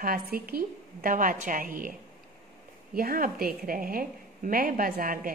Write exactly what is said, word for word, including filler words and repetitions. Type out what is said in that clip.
खांसी की दवा चाहिए। यहाँ आप देख रहे हैं, मैं बाजार गया।